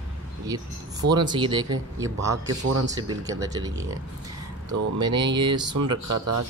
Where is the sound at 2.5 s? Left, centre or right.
Right.